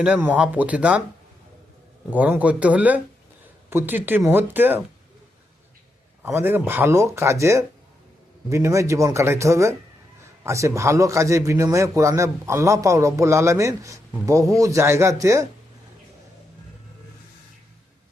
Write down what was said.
মহাপ্রতিদান গ্রহণ করতে হলে প্রতিটি মুহূর্তে আমাদেরকে ভালো কাজের বিনিময়ে জীবন কাটাইতে হবে। আর সে ভালো কাজের বিনিময়ে কোরআনে আল্লাহ পাক রাব্বুল আলামিন বহু জায়গাতে।